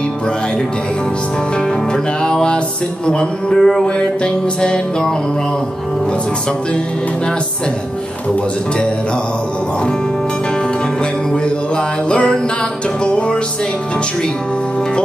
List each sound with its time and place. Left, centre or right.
2.2 s music: centre
11.7 s music: left